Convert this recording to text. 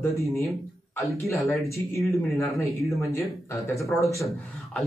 पद्धतीने alkyl हलाइडची yield मिळणार नाही. यील्ड म्हणजे त्याचं प्रोडक्शन.